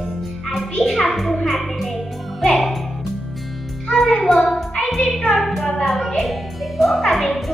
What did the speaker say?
And we have to handle it well. However, I did not know about it before coming to